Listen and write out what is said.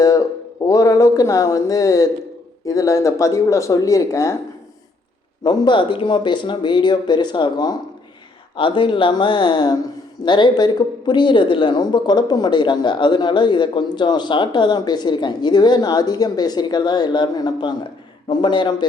ஓரளவுக்கு நான் வந்து இதில் இந்த பதிவில் சொல்லியிருக்கேன். ரொம்ப அதிகமாக பேசினா வீடியோ பெருசாகும். அதுவும் இல்லாமல் நிறைய பேருக்கு புரியுறதில்ல, ரொம்ப குழப்பம் அடைகிறாங்க. அதனால இதை கொஞ்சம் ஷார்ட்டாக தான் பேசியிருக்கேன். இதுவே நான் அதிகம் பேசியிருக்கிறதா எல்லோரும் நினைப்பாங்க. ரொம்ப நேரம்.